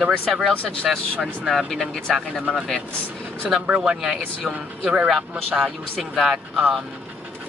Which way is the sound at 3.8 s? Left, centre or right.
Centre.